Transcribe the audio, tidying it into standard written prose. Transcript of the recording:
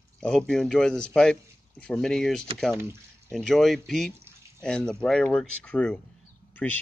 I hope you enjoy this pipe for many years to come. Enjoy, Pete and the Briarworks crew. Appreciate.